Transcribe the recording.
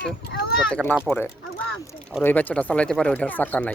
যাতে না পড়ে। আর ওই বাচ্চাটা চালাইতে পারে, ওইটার চাকা নাই।